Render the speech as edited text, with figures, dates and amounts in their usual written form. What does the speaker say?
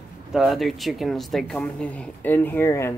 The other chickens, they come in here and